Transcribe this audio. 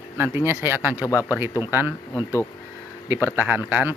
Nantinya saya akan coba perhitungkan untuk dipertahankan.